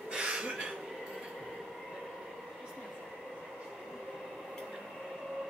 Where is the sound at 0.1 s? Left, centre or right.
Right.